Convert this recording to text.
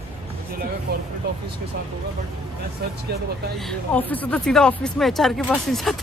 मुझे लगा corporate office के साथ होगा, बट मैं सर्च किया तो बताया ये ऑफिस तो सीधा ऑफिस में HR के पास ही जाता।